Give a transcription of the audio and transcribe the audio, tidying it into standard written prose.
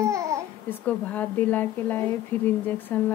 इसको भाप दिला के लाए, फिर इंजेक्शन।